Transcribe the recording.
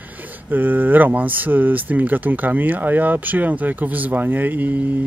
romans z tymi gatunkami, a ja przyjąłem to jako wyzwanie i